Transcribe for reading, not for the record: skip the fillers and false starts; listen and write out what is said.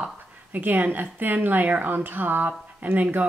Again, a thin layer on top, and then go